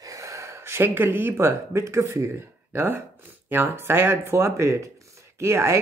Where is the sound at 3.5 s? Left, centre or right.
Right.